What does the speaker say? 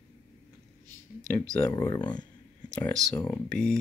Oops, I wrote it wrong. Alright, so B.